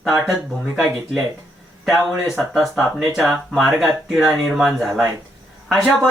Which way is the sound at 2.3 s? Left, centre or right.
Centre.